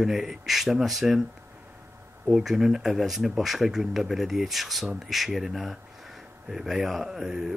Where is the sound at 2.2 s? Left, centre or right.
Centre.